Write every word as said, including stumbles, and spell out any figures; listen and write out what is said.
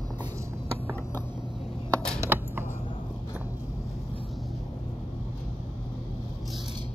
(no speech)